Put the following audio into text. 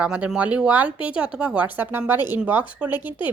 আমাদের Moli world page অথবা WhatsApp নাম্বারে ইনবক্স করলে কিন্তু।